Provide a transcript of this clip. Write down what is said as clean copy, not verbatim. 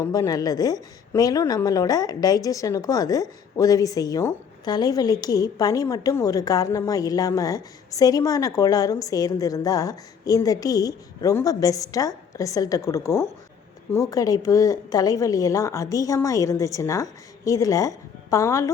ரொம்ப நல்லது. மேலும் நம்மளோட டைஜஷனுக்கும் அது உதவி செய்யும். தலைவலிக்கு பனி மட்டும் ஒரு காரணமாக இல்லாமல் செரிமான கோளாறும் சேர்ந்திருந்தால் இந்த டீ ரொம்ப பெஸ்ட்டாக ரிசல்ட்டை கொடுக்கும். மூக்கடைப்பு, தலைவலியெல்லாம் அதிகமாக இருந்துச்சுன்னா இதில் பாலும்.